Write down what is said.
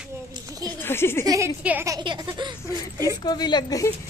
इसको भी लग गई।